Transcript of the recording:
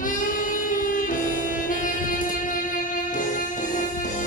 (no speech)